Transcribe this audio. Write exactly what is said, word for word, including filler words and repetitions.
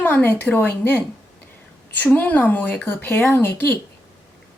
안에 들어있는 주목나무의 그 배양액이.